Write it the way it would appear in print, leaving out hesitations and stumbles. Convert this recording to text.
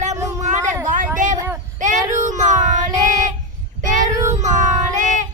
மாட வாழ்தேவ பெருமாளே பெருமாளே.